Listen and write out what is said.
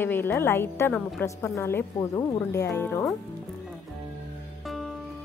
தேவையில்லை, லைட்டாக நம்ம ப்ரெஸ் பண்ணாலே போதும், உருண்டை ஆயிரும்.